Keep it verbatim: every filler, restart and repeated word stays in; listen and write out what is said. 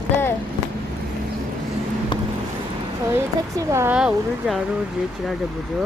네. 저희 택시가 오는지 안 오는지 기다려보죠.